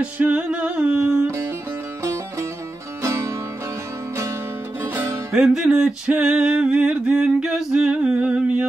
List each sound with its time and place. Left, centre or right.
0.0 s music: centre
1.2 s music: right
3.0 s music: right
4.8 s music: right
5.3 s music: centre